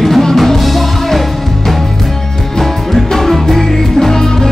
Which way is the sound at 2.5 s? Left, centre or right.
Centre.